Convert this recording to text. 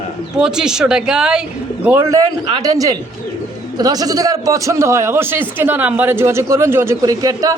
2500 টাকায় golden art Angel. তো দর্শক, যদি কার পছন্দ হয় অবশ্যই স্ক্রিন দেওয়া নাম্বারে যোগাযোগ করবেন, যোগাযোগ করে পেয়ারটা।